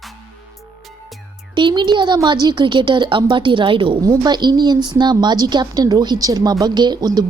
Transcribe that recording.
team ಇಂಡಿಯಾದ ಮಾಜಿ cricketer Ambati Rayudu Mumbai ಇಂಡಿಯನ್ಸ್ನ ಮಾಜಿ ಕ್ಯಾಪ್ಟನ್ ರೋಹಿತ್ ಶರ್ಮಾ ಬಗ್ಗೆ ಒಂದು